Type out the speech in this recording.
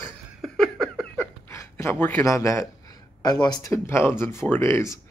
And I'm working on that. I lost 10 pounds in 4 days.